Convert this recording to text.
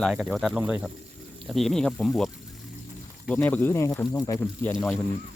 หลายก็เดี๋ยวตัดลงเลยครับ ถ้าพี่ก็มีครับผม บวบ บวบแน่บักอื้อแน่ครับผม ลงไปพุ่น เบี้ยน้อยๆ เพิ่น